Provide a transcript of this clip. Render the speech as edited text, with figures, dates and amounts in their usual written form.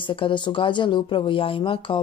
Se kada su gađali upravo jajima kao.